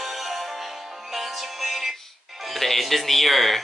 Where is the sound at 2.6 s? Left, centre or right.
Centre.